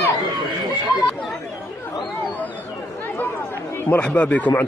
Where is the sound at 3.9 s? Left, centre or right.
Centre.